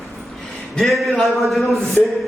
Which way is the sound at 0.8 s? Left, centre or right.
Centre.